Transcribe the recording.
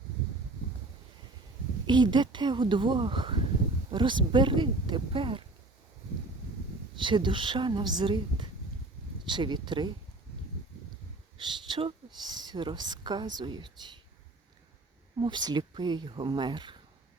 І йдете удвох, розбери тепер, чи душа навзрид, чи вітри, щось розказують, мов сліпий Гомер.